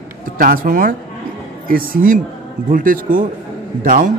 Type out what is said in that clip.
तो ट्रांसफार्मर इस ही वोल्टेज को डाउन।